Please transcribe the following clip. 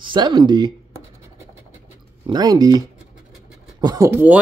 70, 90,